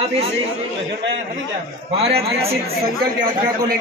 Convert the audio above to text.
आप इस भारत विकसित संकल्प यात्रा को लेकर।